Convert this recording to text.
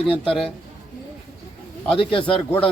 ಅಂತಾರೆ. ಅದಕ್ಕೆ sir godown.